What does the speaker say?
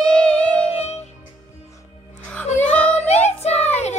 When you hold me tight.